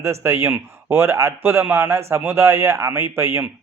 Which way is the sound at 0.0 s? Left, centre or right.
Right.